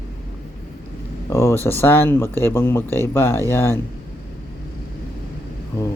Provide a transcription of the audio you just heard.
Oh, sa sun, magkaibang magkaiba. Ayan. Oh.